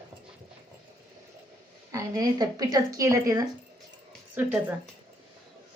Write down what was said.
आणि इथं पीठच केलं त्याचं सुट्टाचं.